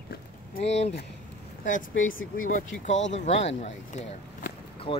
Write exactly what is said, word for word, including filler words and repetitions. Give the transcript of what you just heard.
And that's basically what you call the run right there.